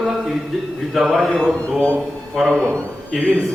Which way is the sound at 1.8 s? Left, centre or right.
Left.